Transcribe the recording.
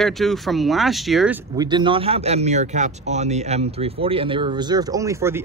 Compared to from last year's, we did not have M mirror caps on the M340, and they were reserved only for the